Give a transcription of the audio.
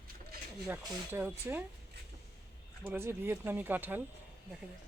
এই দেখো, এটা হচ্ছে বলেছে ভিয়েতনামি কাঁঠাল, দেখা যাক।